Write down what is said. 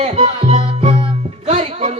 घरी कोण?